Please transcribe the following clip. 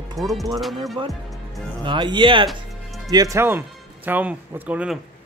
Portal blood on there, bud? No. Not yet. Yeah, tell him. Tell him what's going in him.